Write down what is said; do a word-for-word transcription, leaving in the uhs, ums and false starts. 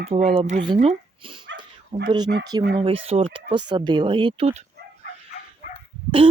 Купувала бузину у Бережнюків, новий сорт, посадила її тут.